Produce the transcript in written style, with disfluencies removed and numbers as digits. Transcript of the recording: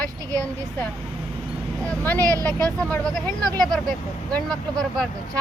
ಲಾಸ್ಟಿಗೆ ಒಂದು ದಿವಸ ಮನೆಯೆಲ್ಲ ಕೆಲಸ ಮಾಡುವಾಗ ಹೆಣ್ಮಗಳೇ ಬರಬೇಕು, ಗಂಡು ಮಕ್ಕಳು ಬರಬಾರ್ದು.